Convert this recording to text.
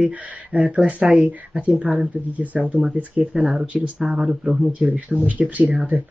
klesají a tím pádem to dítě se automaticky v té náruči dostává do prohnutí, když k tomu ještě přidáte.